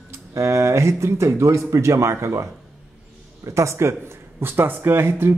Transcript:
R32, perdi a marca agora. Tascam. Os Tascam R32.